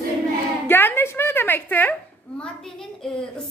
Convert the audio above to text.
Genleşme ne demekti? Maddenin.